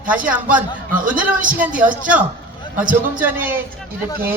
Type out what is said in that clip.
다시 한번 은혜로운 시간 되었죠? 조금 전에 이렇게.